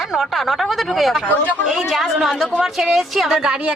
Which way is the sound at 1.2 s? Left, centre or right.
Left.